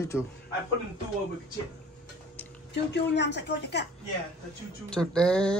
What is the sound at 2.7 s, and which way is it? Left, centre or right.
Speech, left.